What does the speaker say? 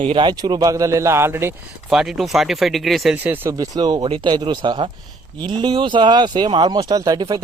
ಈ Raichur ಭಾಗದಲ್ಲೆಲ್ಲ already 40 to 45 degree Celsius ಬಿಸಿಲು ಹೊಡಿತಾ ಇದ್ರು ಸಹ, ಇಲ್ಲಿಯೂ ಸಹ same almost all 35.